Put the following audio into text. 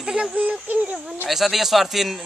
ऐसा तो ये स्वार्थी।